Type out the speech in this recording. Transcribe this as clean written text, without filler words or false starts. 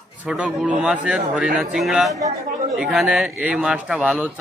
ছোট গুঁড়ো মাছের হরিণা চিংড়া, এখানে এই মাছটা ভালো।